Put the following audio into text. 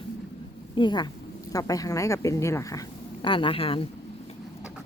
นี่ค่ะ เข้าไปข้างในก็เป็นนี่แหละค่ะ ร้านอาหาร